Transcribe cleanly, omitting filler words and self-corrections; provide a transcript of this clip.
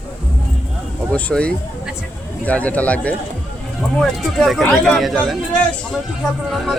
অবশ্যই যার যেটা লাগবে দেখে দেখে নিয়ে যাবেন।